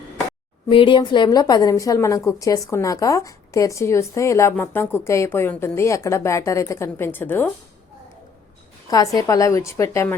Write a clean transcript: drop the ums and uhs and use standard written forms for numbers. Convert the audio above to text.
Medium ఫ్లేమ్లో 10 నిమిషాలు మనం కుక్ చేసుకున్నాక తెరిచి చూస్తే ఇలా మొత్తం కుక్ అయిపోయి ఉంటుంది. ఎక్కడ బ్యాటర్ అయితే కనిపించదు. కాసేపు అలా విడిచిపెట్టామంటే.